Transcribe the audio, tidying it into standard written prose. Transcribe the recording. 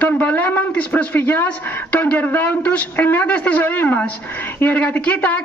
Των πολέμων της προσφυγιάς των κερδών τους ενάντια στη ζωή μας. Η εργατική τάξη.